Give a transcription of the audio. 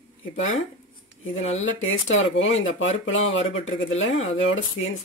இப்போ இது நல்லா டேஸ்ட்டாக இருக்கும். இந்த பருப்புலாம் வறுபட்டுருக்கிறதுல அதோட சேர்ந்து.